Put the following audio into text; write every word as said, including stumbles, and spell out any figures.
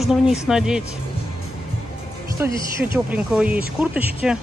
Можно вниз надеть. Что здесь еще тепленького есть? Курточки.